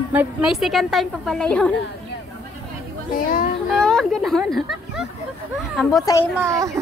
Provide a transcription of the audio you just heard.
May second time pa pala yun. Kaya, Oo, gano'n. Ambot sa imo.